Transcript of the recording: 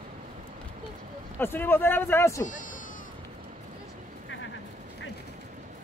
اسونی بازار بزن اسو.